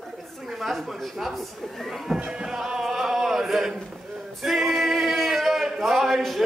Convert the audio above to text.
Jetzt trinken wir erstmal einen Schnaps. Ziehet euch.